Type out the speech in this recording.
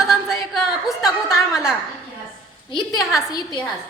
एक पुस्तक होतं आम्हाला, इतिहास इतिहास.